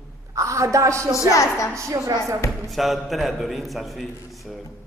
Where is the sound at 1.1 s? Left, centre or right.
Left.